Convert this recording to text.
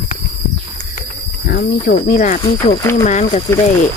เอามีโชคมีลาภมีโชคมีหมานก็สิได้